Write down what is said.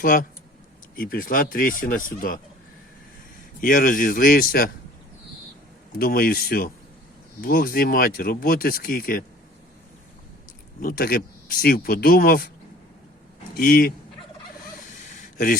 І пішла тріщина сюди. Я розізлився, думаю, все. Блок знімати, роботи скільки. Ну, таке сів, подумав і.